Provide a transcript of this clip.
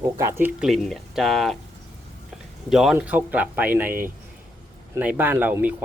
โอกาสที่กลิ่นเนี่ยจะ ย้อนเข้ากลับไป ในบ้านเรามี